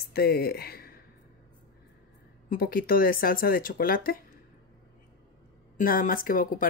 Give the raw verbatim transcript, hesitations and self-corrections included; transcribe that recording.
Este, un poquito de salsa de chocolate. Nada más que va a ocupar.